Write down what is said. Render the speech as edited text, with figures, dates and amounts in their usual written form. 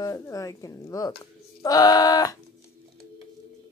I can look. Ah!